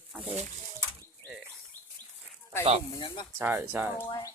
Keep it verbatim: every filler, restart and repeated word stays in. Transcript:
โอเค ใส่หลุมเหมือนกันปะ ใช่ใช่ โอ้ย